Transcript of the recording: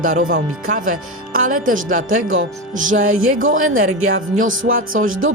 Darował mi kawę, ale też dlatego, że jego energia wniosła coś.